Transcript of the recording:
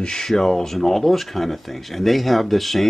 shells and all those kind of things. And they have the same